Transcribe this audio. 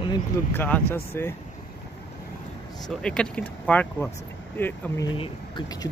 অনেকগুলো গাছ আছে। সো এখানে কিন্তু পার্কও আছে। আমি কিছু।